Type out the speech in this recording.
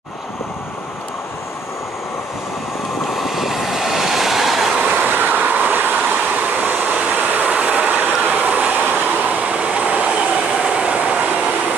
(no speech)